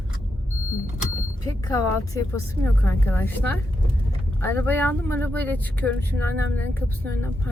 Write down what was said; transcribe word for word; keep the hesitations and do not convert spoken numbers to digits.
Pek kahvaltı yapasım yok arkadaşlar. Arabayı aldım, arabayla çıkıyorum. Şimdi annemlerin kapısının önüne.